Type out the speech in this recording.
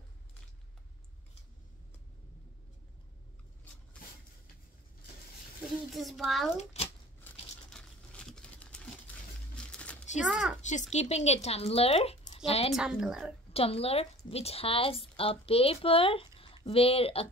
We need this bottle. She's keeping a tumbler. Yep, and tumbler. Tumbler which has a paper where a